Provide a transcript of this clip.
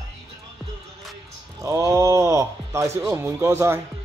哦，大小龍門過晒。